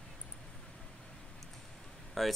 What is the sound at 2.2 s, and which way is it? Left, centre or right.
Speech, centre.